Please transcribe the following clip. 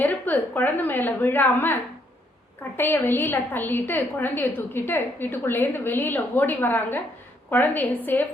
நெருப்பு குழந்தை மேலே விழாம கட்டையை வெளியில தள்ளிட்டு குழந்தைய தூக்கிட்டு வீட்டுக்குள்ளேருந்து வெளியில ஓடி வராங்க. குழந்தைய சேஃப்.